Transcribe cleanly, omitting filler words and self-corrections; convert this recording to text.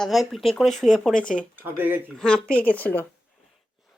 দাদাভাই পিঠে করে শুয়ে পড়েছে। হাঁপিয়ে গেছি। হাঁপিয়ে গেছিলো।